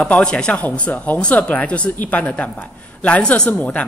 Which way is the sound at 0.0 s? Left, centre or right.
Centre.